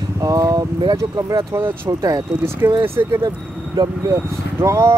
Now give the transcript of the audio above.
मेरा जो कमरा थोड़ा छोटा है, तो जिसके वजह से कि मैं ड्रॉ।